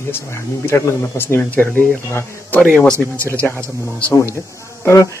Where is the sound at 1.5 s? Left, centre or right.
Left.